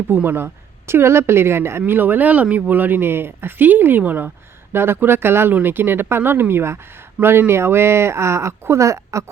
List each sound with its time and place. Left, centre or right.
0.1 s speech: right